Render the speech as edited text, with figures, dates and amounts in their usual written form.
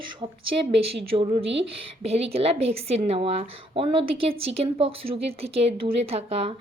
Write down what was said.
সবচেয়ে বেশি জরুরি ভ্যারিসেলা ভ্যাকসিন নেওয়া। অন্যদিকে চিকেন পক্স রোগীর থেকে দূরে থাকা।